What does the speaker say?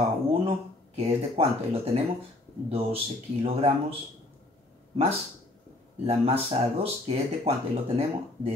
1, que es de cuánto, ahí lo tenemos, 12 kilogramos, más la masa 2, que es de cuánto, ahí lo tenemos, de